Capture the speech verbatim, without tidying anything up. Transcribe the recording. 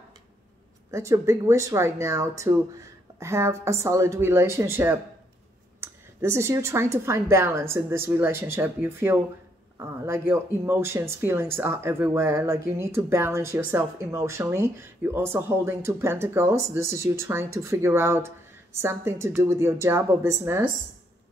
That's your big wish right now, to have a solid relationship. This is you trying to find balance in this relationship. You feel uh, like your emotions, feelings are everywhere. Like you need to balance yourself emotionally. You're also holding two pentacles. This is you trying to figure out something to do with your job or business.